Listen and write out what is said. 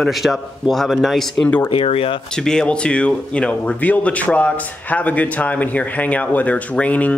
Finished up, we'll have a nice indoor area to be able to, you know, reveal the trucks, have a good time in here, hang out whether it's raining,